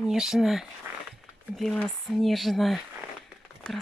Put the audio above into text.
Нежная, белоснежная.